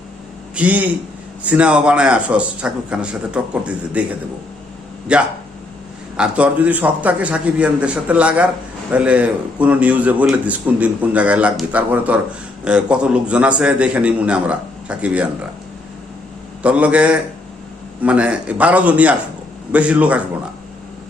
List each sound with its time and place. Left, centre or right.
0.5 s a man's voice: centre
16.6 s a man's voice: centre